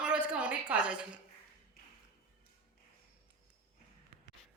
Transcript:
আমার আজকে অনেক কাজ আছে।